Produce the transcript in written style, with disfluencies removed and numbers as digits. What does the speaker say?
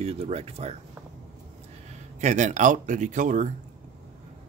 The rectifier. Okay, then out the decoder.